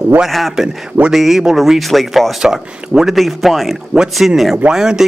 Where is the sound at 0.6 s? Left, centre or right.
Centre.